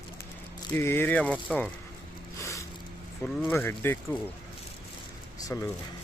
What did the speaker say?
ఈ ఏరియా మొత్తం full headache అసలు.